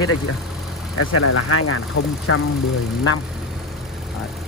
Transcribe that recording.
Hết anh chị ạ. Em xe này là 2015. Đấy.